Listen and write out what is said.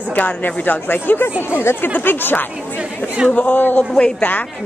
God, and every dog's like, you guys are cool. Let's get the big shot. Let's move all the way back.